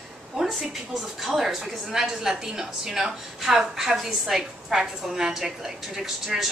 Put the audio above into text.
I want to say peoples of colors, because it's not just Latinos, you know, have these like practical magic, like traditional.